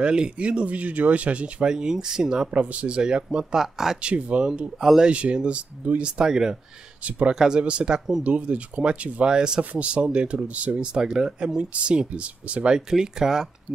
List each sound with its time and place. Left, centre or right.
0.0 s speech: centre
2.5 s speech: right
3.0 s speech: centre
4.0 s speech: right
4.7 s speech: centre
5.1 s speech: right
7.1 s speech: right
7.3 s speech: centre
8.2 s speech: right
9.6 s speech: right
10.9 s speech: centre